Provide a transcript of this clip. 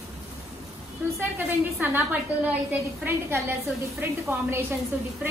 చూసారు కదండి, సనా పట్టులో అయితే different colours, different combinations, different.